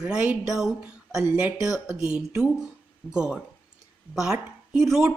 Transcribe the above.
Write down a letter again to God. But he wrote.